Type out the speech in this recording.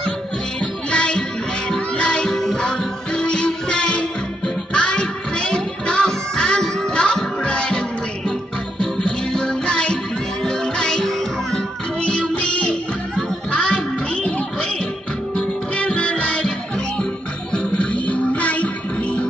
Red light, red light, what do you say? I say stop and stop right away. Yellow light, yellow light, what do you mean? I mean wait till the light is green. Green light, green.